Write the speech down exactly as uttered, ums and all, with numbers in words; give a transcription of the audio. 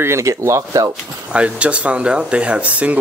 You're gonna get locked out. I just found out they have single